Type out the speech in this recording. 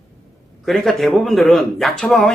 그러니까 대부분들은 약 처방하면